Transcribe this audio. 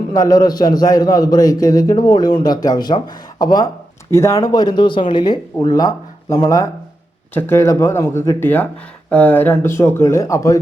നല്ല റെസിസ്റ്റൻസ് ആയിരുന്നു, അത് ബ്രേക്ക് ചെയ്തിട്ട് വോളിയം ഉണ്ട് അത്യാവശ്യം. അപ്പോൾ ഇതാണ് വരും ദിവസങ്ങളിൽ ഉള്ള നമ്മളെ ചെക്ക് ചെയ്തപ്പോൾ നമുക്ക് കിട്ടിയ രണ്ട് സ്റ്റോക്കുകൾ. അപ്പോൾ.